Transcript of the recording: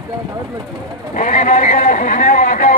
दोन्ही मालकाला सूचना.